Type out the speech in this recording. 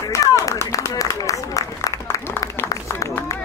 Go!